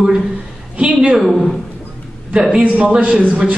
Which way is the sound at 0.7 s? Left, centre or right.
Right.